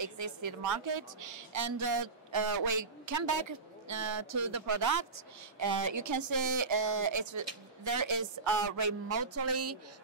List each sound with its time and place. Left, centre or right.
0.0 s speech: right